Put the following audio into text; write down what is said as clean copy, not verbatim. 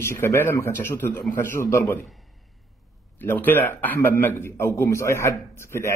شيكابالا ما كانش هيشوط الضربة دي. لو طلع أحمد مجدي أو جوميز أو اي حد في.